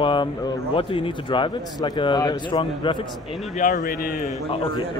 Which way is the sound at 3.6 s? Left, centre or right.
Left.